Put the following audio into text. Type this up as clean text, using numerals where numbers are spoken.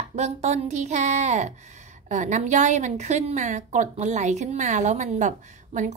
เบื้องต้นที่แค่ น้ำย่อยมันขึ้นมากรดมันไหลขึ้นมาแล้วมันแบบมัน